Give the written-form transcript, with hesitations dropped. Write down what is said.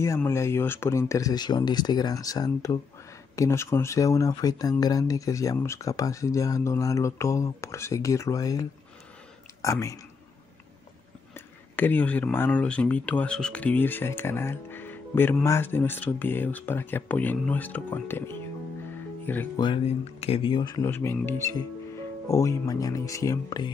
Pidámosle a Dios por intercesión de este gran santo que nos conceda una fe tan grande que seamos capaces de abandonarlo todo por seguirlo a Él. Amén. Queridos hermanos, los invito a suscribirse al canal, ver más de nuestros videos para que apoyen nuestro contenido. Y recuerden que Dios los bendice hoy, mañana y siempre.